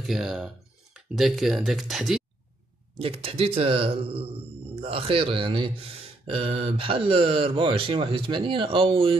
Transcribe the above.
داك التحديث الأخير، يعني بحال 24 81 أو.